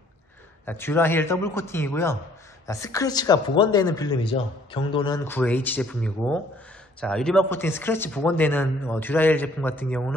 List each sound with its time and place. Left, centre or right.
0.7 s speech: centre